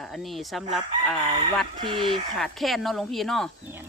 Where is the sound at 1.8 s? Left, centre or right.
Centre.